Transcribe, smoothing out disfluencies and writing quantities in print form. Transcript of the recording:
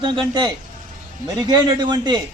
కంటే మెరుగైనటువంటి.